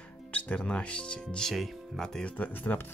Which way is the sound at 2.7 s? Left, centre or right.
Left.